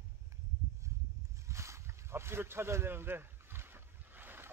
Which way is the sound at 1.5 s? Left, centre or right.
Right.